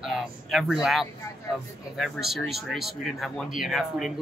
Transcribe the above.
Every lap of every series race, we didn't have one DNF. We didn't go